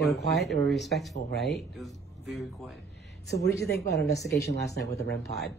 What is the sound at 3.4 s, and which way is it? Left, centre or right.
Speech, left.